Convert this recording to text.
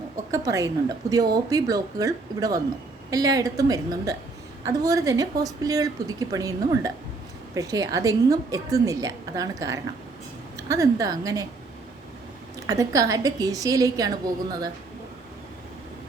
ഒക്കെ പറയുന്നുണ്ട്. പുതിയ OP ബ്ലോക്കുകൾ ഇവിടെ വന്നു, എല്ലായിടത്തും വരുന്നുണ്ട്. അതുപോലെ തന്നെ ഹോസ്പിറ്റലുകൾ പുതുക്കി പണിയുന്നുമുണ്ട്. പക്ഷേ അതെങ്ങും എത്തുന്നില്ല. അതാണ് കാരണം. അതെന്താ അങ്ങനെ? അതൊക്കെ ആരുടെ കീശയിലേക്കാണ് പോകുന്നത്?